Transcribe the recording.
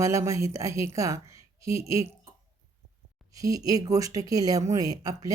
तुम्हाला माहीत आहे का, ही एक गोष्ट केल्यामुळे आपल्या.